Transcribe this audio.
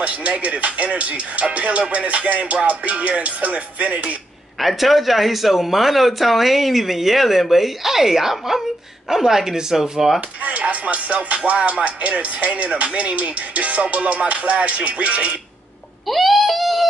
Much negative energy. A pillar in this game, bro. I'll be here until infinity. I told y'all he's so monotone. He ain't even yelling, but hey, I'm liking it so far. Ask myself, why am I entertaining a mini-me? You're so below my class, you're reaching.